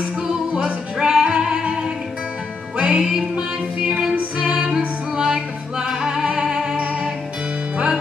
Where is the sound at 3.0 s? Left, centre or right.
Centre.